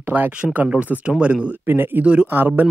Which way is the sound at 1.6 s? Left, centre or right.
Right.